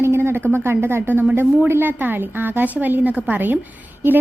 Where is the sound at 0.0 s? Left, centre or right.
Right.